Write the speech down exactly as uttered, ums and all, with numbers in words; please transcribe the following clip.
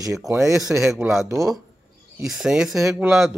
Com esse regulador e sem esse regulador.